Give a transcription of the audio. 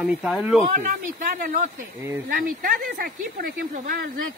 La mitad del lote. Por la mitad del lote. Eso. La mitad es aquí, por ejemplo, va al recto.